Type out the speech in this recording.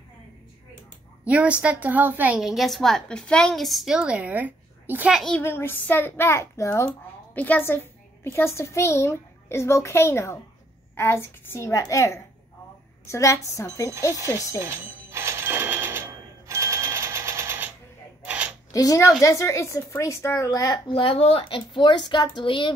You reset the whole thing, and guess what? The thing is still there. You can't even reset it back, though, because the theme is volcano, as you can see right there. So that's something interesting. Did you know desert is a 3-star level and forest got deleted?